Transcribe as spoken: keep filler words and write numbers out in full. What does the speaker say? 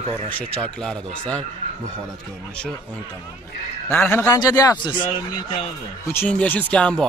Ko'rinishi choklari do'stlar, bu holat ko'rinishi o'ng tomonda. Narxini qancha deyapsiz? Uch yarim ming kami bor. uch ming besh yuz kam bor.